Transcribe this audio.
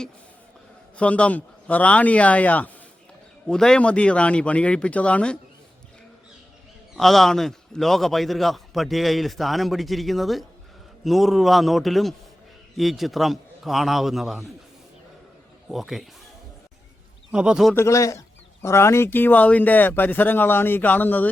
സ്വന്തം റാണിയായ ഉദയമതി റാണി പണി കഴിപ്പിച്ചതാണ്. അതാണ് ലോക പൈതൃക പട്ടികയിൽ സ്ഥാനം പിടിച്ചിരിക്കുന്നത്. 100 രൂപ നോട്ടിലും ഈ ചിത്രം കാണാവുന്നതാണ്. ഓക്കെ. അപ്പോൾ സുഹൃത്തുക്കളെ, റാണി കി വാവിന്റെ പരിസരങ്ങളാണ് ഈ കാണുന്നത്.